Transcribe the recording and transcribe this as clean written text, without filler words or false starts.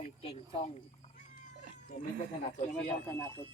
เก่งกล้อง ผมไม่ค่อยถนัดโซ ยังไม่ เชียล ค่อยถนัดโซ